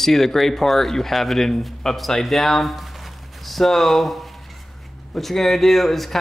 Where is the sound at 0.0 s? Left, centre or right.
Centre.